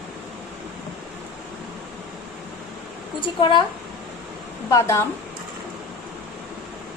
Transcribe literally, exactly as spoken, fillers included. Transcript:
কুচি করা বাদাম।